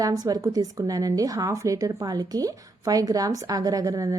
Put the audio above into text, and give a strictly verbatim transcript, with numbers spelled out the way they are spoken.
Grams వరకు తీసుకున్నానండి. Half litre పాలకి five grams agar agar.